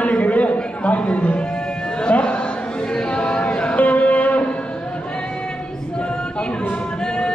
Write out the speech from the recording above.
लिखे भैया, भाई।